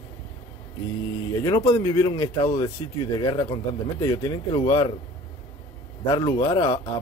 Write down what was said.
Y ellos no pueden vivir en un estado de sitio y de guerra constantemente. Ellos tienen que dar lugar a